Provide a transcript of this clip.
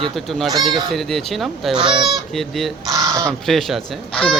যেহেতু একটু 9টার দিকে ছেড়ে দিয়েছিলাম, তাই ওরা খেয়ে দিয়ে এখন ফ্রেশ আছে খুব।